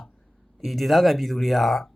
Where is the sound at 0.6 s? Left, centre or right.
Centre.